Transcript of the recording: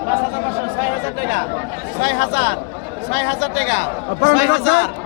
5500, 6000 টাকা, 6000, 6000 টাকা, 6000।